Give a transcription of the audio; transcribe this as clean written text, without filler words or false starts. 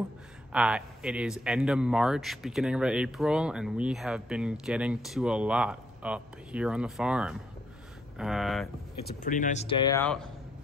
It is end of March, beginning of April, and we have been getting to a lot up here on the farm. It's a pretty nice day out.